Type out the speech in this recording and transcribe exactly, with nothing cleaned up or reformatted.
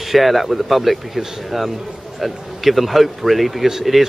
Share that with the public because um, and give them hope, really, because it is.